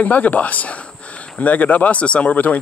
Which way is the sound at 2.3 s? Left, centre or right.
Left.